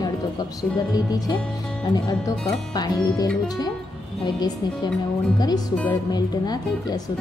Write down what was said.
અડધો cup sugar લીધી છે અને અડધો કપ પાણી લીધેલું છે. હવે ગેસની ફ્લેમને ઓન કરી સુગર મેલ્ટ ના થાય ત્યાં સુધી.